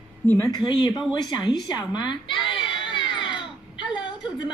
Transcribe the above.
你们可以帮我想一想吗？当然。 Hello，兔子。